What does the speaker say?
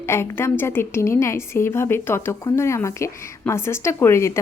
একদম যাতে টেনে নেয় সেইভাবে ততক্ষণ ধরে আমাকে মাসাজটা করে যেতে।